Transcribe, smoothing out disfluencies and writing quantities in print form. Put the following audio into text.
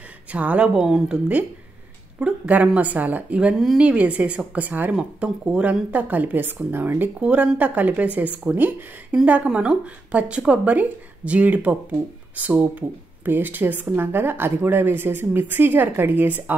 చాలా బాగుంటుంది. ఇప్పుడు గరం మసాలా ఇవన్నీ వేసేసి ఒక్కసారి మొత్తం కూరంతా కలిపేసుకుందామండి. కూరంతా కలిపేసేసుకుని ఇందాక మనం పచ్చి కొబ్బరి, జీడిపప్పు, సోపు పేస్ట్ చేసుకున్నాం కదా, అది కూడా వేసేసి మిక్సీ జార్ కడిగేసి.